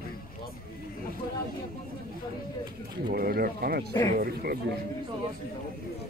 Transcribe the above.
Ty vole, jde jak tanec, ty vole, rychle běží.